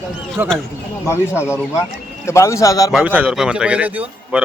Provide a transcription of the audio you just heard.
22,000 रुपये. ते 22,000. 22,000 रुपये म्हणताय का ते? देऊन. बरोबर.